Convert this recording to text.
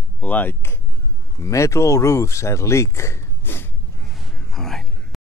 Like metal roofs that leak. All right.